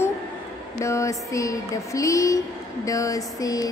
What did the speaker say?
ડ સે ડફલી, ડ સે.